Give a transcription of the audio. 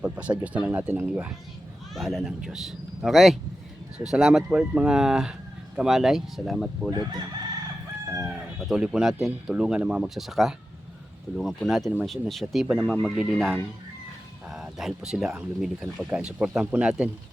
Pagpasa Diyos na lang natin ang iba. Bahala ng Diyos. Okay. So salamat po ulit mga kamalay. Salamat po ulit. Patuloy po natin tulungan ang mga magsasaka. Tulungan po natin ang mga inisyatiba ng mga maglilinang. Dahil po sila ang lumilikha ng pagkain. Suportahan po natin.